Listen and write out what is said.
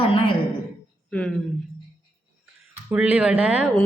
எண்ணம் இருக்குது. ம். உள்ளி வடை.